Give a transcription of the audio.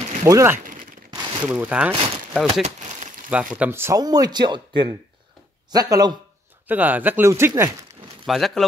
Bốn chỗ này trung bình một tháng rác lưu trích và khoảng tầm 60 triệu tiền rác ca lông, tức là rác lưu trích này và rác ca lông.